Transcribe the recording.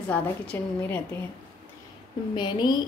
ज़्यादा किचन में रहते हैं। तो मैंने